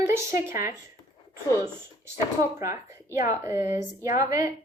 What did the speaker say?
Şeker, tuz, işte toprak, yağ ve